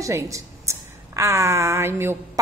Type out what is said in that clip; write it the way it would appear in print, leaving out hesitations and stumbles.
Gente? Ai, meu